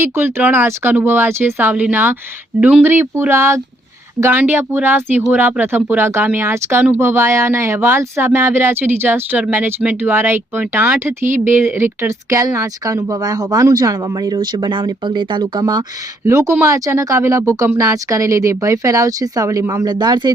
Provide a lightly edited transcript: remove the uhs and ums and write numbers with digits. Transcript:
કુલ ત્રણ આંચકા અનુભવાયા છે. સાવલીના ડુંગરીપુરા, ગાંડિયાપુરા, સિહોરા, પ્રથમપુરા ગામે આંચકા અનુભવાયાના અહેવાલ સામે આવી રહ્યા છે. ડિઝાસ્ટર મેનેજમેન્ટ દ્વારા 1.8થી 2 રિક્ટર સ્કેલના આંચકા અનુભવાયા હોવાનું જાણવા મળી રહ્યું છે. બનાવને પગલે તાલુકામાં લોકોમાં અચાનક આવેલા ભૂકંપના આંચકાને લીધે ભય ફેલાયો છે. સાવલી મામલતદાર સહિત.